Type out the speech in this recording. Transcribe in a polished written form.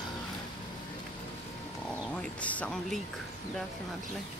Oh, it's some leak, definitely.